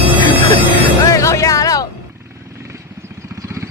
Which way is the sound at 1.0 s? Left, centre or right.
Left.